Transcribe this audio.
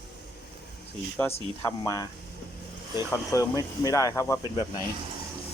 สีก็สีทำมา เลย confirm ไม่ได้ครับว่าเป็นแบบไหน